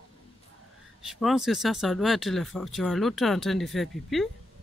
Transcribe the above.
Je pense que ça doit être le... Tu vois, l'autre est en train de faire pipi.